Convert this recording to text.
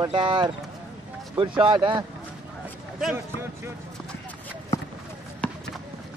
Good shot, huh? Shoot, shoot, shoot.